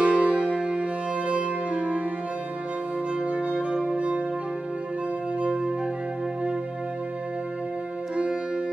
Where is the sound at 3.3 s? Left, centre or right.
Right.